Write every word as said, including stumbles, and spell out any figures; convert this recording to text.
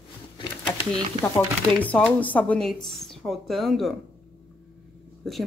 Aqui que tá faltando, veio só os sabonetes faltando, ó. Eu tinha